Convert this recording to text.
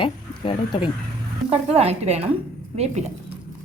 കേടായി തുടങ്ങി. നമുക്ക് അടുത്തതായിട്ട് വേണം വേപ്പില.